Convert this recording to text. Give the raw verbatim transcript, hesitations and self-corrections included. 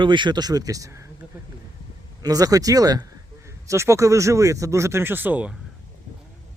Перевищуєте швидкість. Не захотіли? Це ж поки ви живі, це дуже тимчасово.